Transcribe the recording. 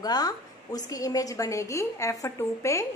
उसकी इमेज बनेगी F2 पे।